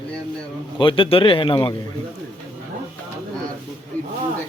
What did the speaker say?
খদ্দের ধরে হেন আমাকে।